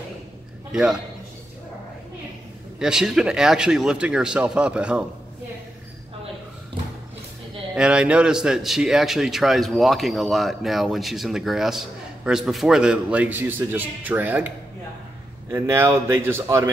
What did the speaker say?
Yeah. Yeah, she's been actually lifting herself up at home. And I noticed that she actually tries walking a lot now when she's in the grass, whereas before the legs used to just drag. Yeah. And now they just automatically.